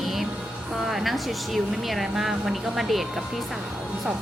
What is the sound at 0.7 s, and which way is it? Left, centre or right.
Speech, centre.